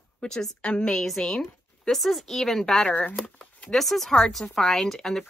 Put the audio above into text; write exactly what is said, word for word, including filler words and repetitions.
which is amazing. This is even better. This is hard to find on the